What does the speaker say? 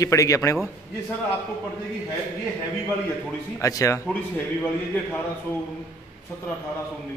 पड़ेगी अपने को? ये सर आपको पड़ जाएगी है, ये हैवी वाली है थोड़ी सी। अच्छा। थोड़ी सी हैवी वाली है ये, 1800, 1700, 1800, 19।